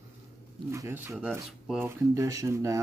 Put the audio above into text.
Okay, so that's well conditioned now.